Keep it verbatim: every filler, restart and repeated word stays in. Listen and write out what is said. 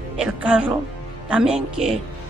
El carro también que.